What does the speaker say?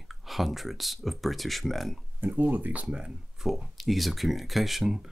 hundreds of British men. And all of these men, for ease of communication,